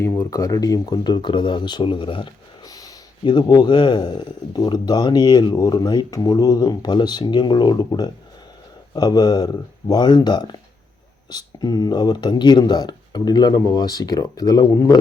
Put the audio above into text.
ஒரு கரடியும் கொன்றிருக்கிறதாக சொல்லுகிறார். இதுபோக ஒரு தானியேல் ஒரு நைட் முழுவதும் பல சிங்கங்களோடு கூட அவர் வாழ்ந்தார், அவர் தங்கியிருந்தார் அப்படின்லாம் நம்ம வாசிக்கிறோம். இதெல்லாம் உண்மை.